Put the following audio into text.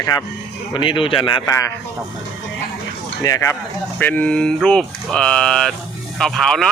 ครับ วันนี้ดูจากหนาตา เนี่ยครับ เป็นรูป เตาเผาเนาะ